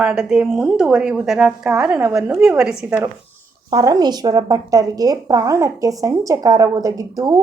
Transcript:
ಮಾಡದೆ ಮುಂದುವರಿಯುವುದರ ಕಾರಣವನ್ನು ವಿವರಿಸಿದರು. ಪರಮೇಶ್ವರ ಭಟ್ಟರಿಗೆ ಪ್ರಾಣಕ್ಕೆ ಸಂಚಕಾರ ಒದಗಿದ್ದು.